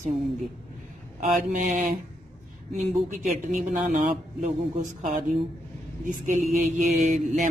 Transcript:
होंगे। आज मैं नींबू की चटनी बनाना आप लोगों को सिखा रही हूँ, जिसके लिए ये।